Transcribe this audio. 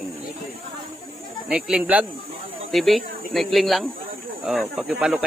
Nikling Vlog TV, Nikling lang. Oh, pakipalo.